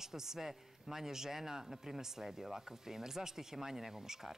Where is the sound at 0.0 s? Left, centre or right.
Centre.